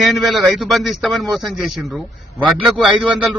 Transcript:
15,000 రైతు బంధు ఇస్తామని మోసం చేసిండ్రు. వడ్లకు 500.